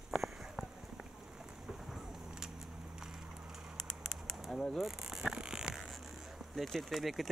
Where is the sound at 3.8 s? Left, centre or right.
Centre.